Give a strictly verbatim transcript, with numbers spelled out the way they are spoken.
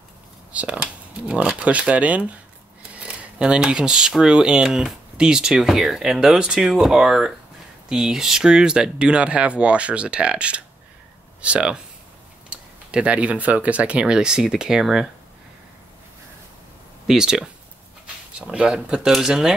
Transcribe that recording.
So you wanna push that in, and then you can screw in these two here. And those two are the screws that do not have washers attached. So, did that even focus? I can't really see the camera. These two. So I'm gonna go ahead and put those in there.